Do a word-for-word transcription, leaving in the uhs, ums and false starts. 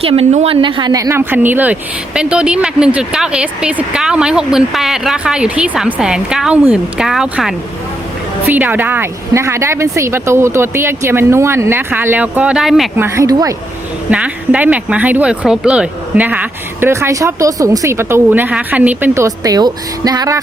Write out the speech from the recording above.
กียร์ manual นะคะ แนะนำคันนี้เลย เป็นตัว D-Max หนึ่งจุดเก้า S ปี สิบเก้า ไมล์หกหมื่นแปดพัน ราคาอยู่ที่ สามแสนเก้าหมื่นเก้าพัน ฟรีดาวน์ได้นะคะ ได้เป็น สี่ ประตูตัวเตี้ยเกียร์ manual นะคะ แล้วก็ได้แม็กมาให้ด้วย นะ ได้แม็กมาให้ด้วยครบเลยนะคะ หรือใครชอบตัวสูง สี่ ประตูนะคะ คันนี้เป็นตัว Stealth นะคะรา